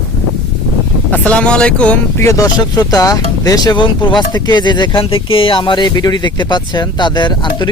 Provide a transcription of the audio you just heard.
আসসালামু আলাইকুম প্রিয় দর্শক শ্রোতা, দেশ এবং প্রবাস থেকে যে যেখান থেকে আমার এই ভিডিওটি দেখতে পাচ্ছেন তাদের আন্তরিক।